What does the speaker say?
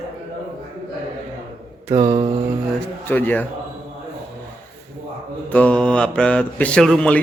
તો ચો જ્યાં તો આપણે સ્પેશિયલ રૂમ મળી.